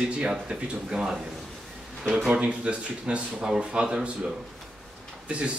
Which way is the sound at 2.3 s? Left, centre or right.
Right.